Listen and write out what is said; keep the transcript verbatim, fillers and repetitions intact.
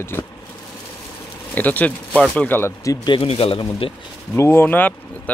এটা হচ্ছে purple colour, deep বেগুনি কালারের মধ্যে, ব্লুও না।